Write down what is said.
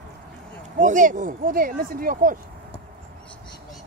Go there, go there. Listen to your coach.